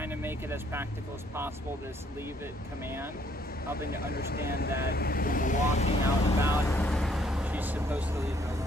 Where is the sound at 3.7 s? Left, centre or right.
Left.